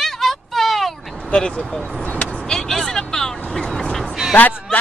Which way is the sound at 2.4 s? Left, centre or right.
Centre.